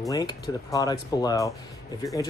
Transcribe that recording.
Link to the products below. If you're interested.